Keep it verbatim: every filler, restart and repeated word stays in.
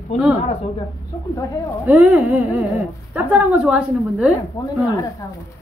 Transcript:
응. 본인이 알아서 조금 더 해요. 예, 예, 예, 예. 짭짤한 거 좋아하시는 분들. 네, 본인이 응. 알아서 하고.